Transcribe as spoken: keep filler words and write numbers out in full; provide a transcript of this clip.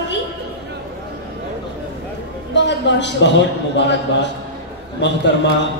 बहुत बहुत बहुत मुबारकबाद मोहतरमा।